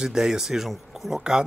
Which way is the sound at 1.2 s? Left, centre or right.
Centre.